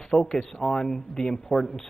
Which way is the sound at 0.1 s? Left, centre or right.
Centre.